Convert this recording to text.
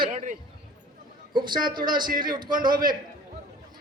ಕುಬ್ಸ ತುಡ ಸೀರೆ ಉಟ್ಕೊಂಡು ಹೋಗ್ಬೇಕು.